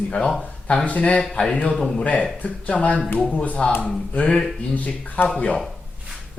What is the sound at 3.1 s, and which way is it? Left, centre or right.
Speech, left.